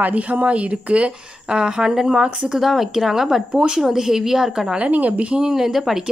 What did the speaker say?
அதிகமாக இருக்குது. 100 மார்க்ஸுக்கு தான் வைக்கிறாங்க. பட் போர்ஷன் வந்து ஹெவியாக இருக்கனால நீங்கள் பிகினிங்லேருந்து படிக்க.